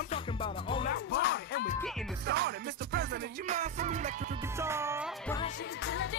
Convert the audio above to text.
I'm talking about an all-out party, and we're getting it started. Mr. President, you mind some electric guitar? Washington.